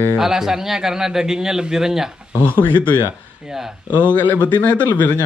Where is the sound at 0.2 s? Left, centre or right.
Centre.